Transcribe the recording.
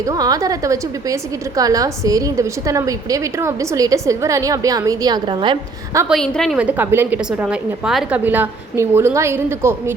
எதுவும் ஆதாரத்தை வச்சு இப்படி பேசிக்கிட்டு இருக்காளா, சரி இந்த விஷயத்த நம்ம இப்படியே விட்டுருவோம் அப்படின்னு சொல்லிட்டு செல்வராணி அப்படியே அமைதியாகிறாங்க. அப்போ இந்திராணி வந்து கபிலன் கிட்ட சொல்றாங்க, இங்க பாரு கபிலா, நீ ஒழுங்கா இருந்துக்கோ, நீ